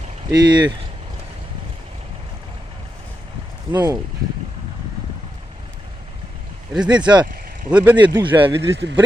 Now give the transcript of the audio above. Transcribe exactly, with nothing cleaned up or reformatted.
І, ну, різниця глибини дуже відріз...